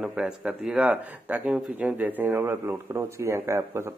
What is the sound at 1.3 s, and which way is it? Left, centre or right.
Speech, right.